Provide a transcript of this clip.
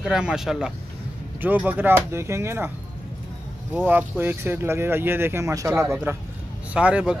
बकरा है माशाल्लाह, जो बकरा आप देखेंगे ना वो आपको एक से एक लगेगा। ये देखें माशाल्लाह बकरा, सारे बकरे।